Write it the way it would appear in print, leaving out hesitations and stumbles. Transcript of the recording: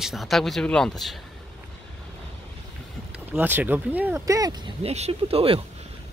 A tak będzie wyglądać. To dlaczego by nie? No pięknie, niech się budują.